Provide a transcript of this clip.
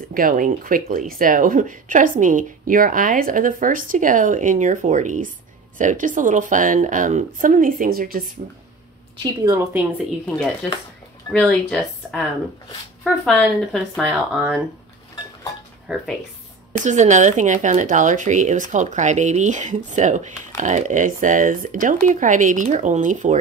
Going quickly. So trust me, your eyes are the first to go in your 40s. So just a little fun. Some of these things are just cheapy little things that you can get just really just for fun and to put a smile on her face. This was another thing I found at Dollar Tree. It was called Crybaby. So it says, don't be a crybaby, you're only 40.